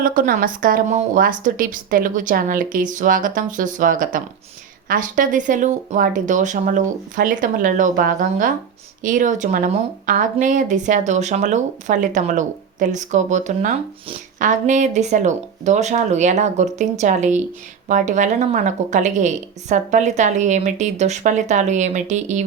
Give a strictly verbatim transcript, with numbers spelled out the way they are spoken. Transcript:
లకు నమస్కారము. వాస్తు టిప్స్ తెలుగు ఛానల్కి స్వాగతం, సుస్వాగతం. అష్టదిశలు వాటి దోషములు ఫలితములలో భాగంగా ఈరోజు మనము ఆగ్నేయ దిశ దోషములు ఫలితములు తెలుసుకోబోతున్నాం. ఆగ్నేయ దిశలో దోషాలు ఎలా గుర్తించాలి, వాటి వలన మనకు కలిగే సత్ఫలితాలు ఏమిటి, దుష్ఫలితాలు ఏమిటి, ఈ